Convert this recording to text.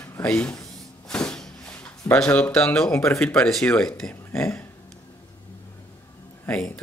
Ahí vaya adoptando un perfil parecido a este, ¿eh? Ahí.